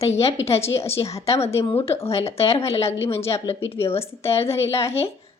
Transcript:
तर या पिठाची अशी हातामध्ये मूठ तयार व्हायला लागली म्हणजे आपलं पीठ व्यवस्थित तयार झालेलं आहे.